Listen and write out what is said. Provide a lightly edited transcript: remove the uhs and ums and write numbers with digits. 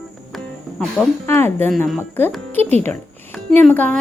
അപ്പം അത് നമുക്ക് കിട്ടിയിട്ടുണ്ട്. ഇനി നമുക്ക് ആ